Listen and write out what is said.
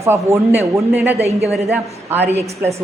Of ஒன்று, ஒன்றுன்னா அது இங்கே வருதா? ஆறு எக்ஸ் ப்ளஸ்.